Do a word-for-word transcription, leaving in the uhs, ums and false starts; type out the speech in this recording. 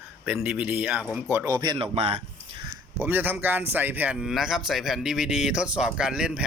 เป็น DVD อ่ะผมกด Open ออกมา ผมจะทำการใส่แผ่นนะครับ ใส่แผ่น DVD ทดสอบการเล่นแผ่น